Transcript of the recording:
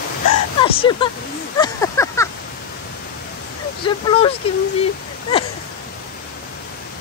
Ah, je sais pas. Je plonge qui me dit.